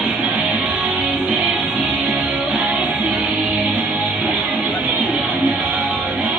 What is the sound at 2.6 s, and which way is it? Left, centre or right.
Music, right.